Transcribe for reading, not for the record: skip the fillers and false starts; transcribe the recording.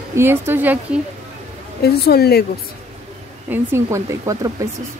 ¿Y estos, Jackie? Esos son Legos. En 54 pesos.